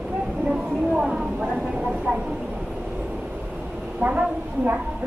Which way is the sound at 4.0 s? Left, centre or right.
Right.